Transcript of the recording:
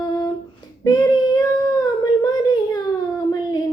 பிரியாமல் மறையாமல்.